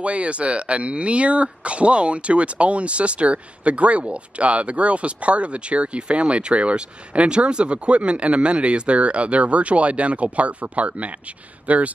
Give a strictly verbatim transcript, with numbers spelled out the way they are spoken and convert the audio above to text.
Way is a, a near clone to its own sister, the Greywolf. Uh, the Greywolf is part of the Cherokee family of trailers, and in terms of equipment and amenities, they're, uh, they're a virtual identical part-for-part match. There's